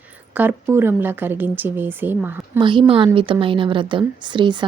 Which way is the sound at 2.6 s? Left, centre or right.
Centre.